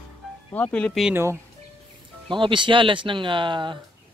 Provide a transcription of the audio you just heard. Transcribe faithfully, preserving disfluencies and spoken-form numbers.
Mga Pilipino, mga opisyales ng uh,